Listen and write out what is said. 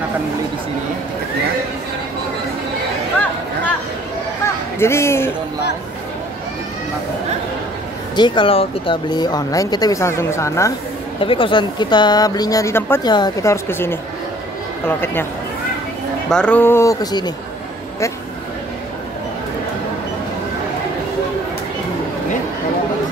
Akan beli di sini tiketnya. Jadi kalau kita beli online kita bisa langsung ke sana. Tapi kalau kita belinya di tempat ya kita harus ke sini ke loketnya. Baru ke sini. Oke. Ini.